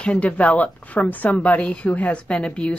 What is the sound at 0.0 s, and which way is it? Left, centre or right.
A woman's voice, centre.